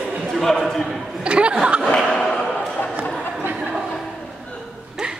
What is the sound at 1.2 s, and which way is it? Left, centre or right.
Chuckle, right.